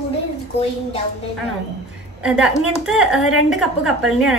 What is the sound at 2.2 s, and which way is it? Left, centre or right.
A woman's voice, centre.